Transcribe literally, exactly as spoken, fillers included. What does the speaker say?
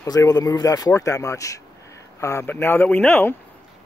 I was able to move that fork that much. Uh, but now that we know,